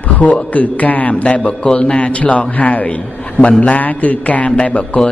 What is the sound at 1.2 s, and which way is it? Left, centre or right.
A man's voice, left.